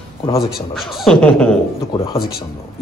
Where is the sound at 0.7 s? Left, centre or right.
Centre.